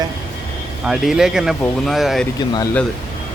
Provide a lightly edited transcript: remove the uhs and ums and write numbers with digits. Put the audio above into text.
അടിയിലേക്ക് തന്നെ പോകുന്നതായിരിക്കും നല്ലത്.